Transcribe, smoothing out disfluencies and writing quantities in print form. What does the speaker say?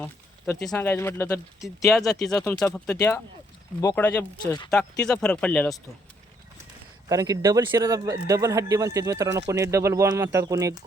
तर ते सांगायचं म्हटलं तर त्या जातीचा तुमचा फक्त त्या बोकडाच्या ताकदीचा फरक पडलेला असतो. कारण की डबल शिराचा डबल हड्डी म्हणतात मित्रांनो, कोणी डबल बॉन्ड म्हणतात, कोणी.